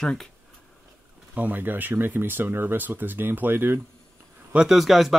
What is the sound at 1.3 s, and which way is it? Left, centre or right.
Speech, right.